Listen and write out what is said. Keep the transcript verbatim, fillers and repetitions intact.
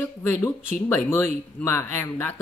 Chiếc vê chín bảy mươi mà em đã.